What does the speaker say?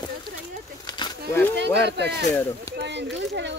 Puerta, chero. Para el dulce le voy.